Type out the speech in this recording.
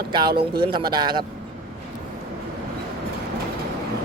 กาวลงพื้นธรรมดาครับ